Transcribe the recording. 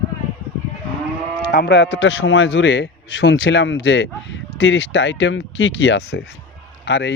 আমরা এতটা সময় জুড়ে শুনছিলাম যে 30টা আইটেম কি কি আছে, আর এই।